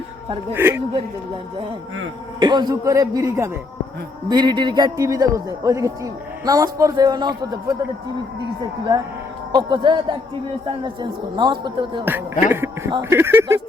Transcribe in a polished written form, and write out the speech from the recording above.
ফারুক ভাই অজু করেছে, বুঝাচ্ছে, হ্যাঁ, অজু করে বিড়ি খাবে, বিড়ি টিড়ি খায়, টিভি দেখছে, ওইদিকে টিভি নামাজ পড়ছে, ও নামাজ পড়তে পড়তে টিভি দিকেছে কিবা, ও কোথায় দেখ, TV channel change কর, নামাজ পড়তে পড়তে। হ্যাঁ।